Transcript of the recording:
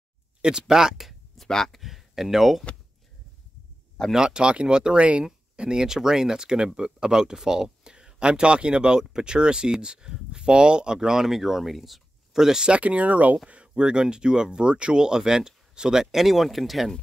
It's back. It's back. And no, I'm not talking about the rain and the inch of rain that's about to fall. I'm talking about Pachira Seeds Fall Agronomy Grower Meetings. For the second year in a row, we're going to do a virtual event so that anyone can attend.